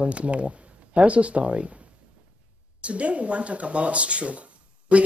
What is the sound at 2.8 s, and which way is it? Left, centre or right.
Speech, right.